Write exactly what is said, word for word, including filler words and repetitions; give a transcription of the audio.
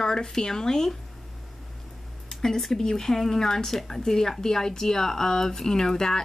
Start a family. And this could be you hanging on to the, the idea of, you know, that.